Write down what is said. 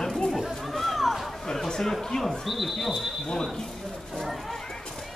É bobo. Era pra sair aqui, ó, no fundo aqui, ó. Bola aqui.